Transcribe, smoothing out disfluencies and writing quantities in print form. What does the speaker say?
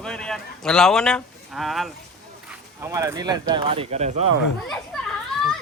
લાવો ને. હા, હાલ. અમારા નિલેશભાઈ વારી કરે છે હો હવે.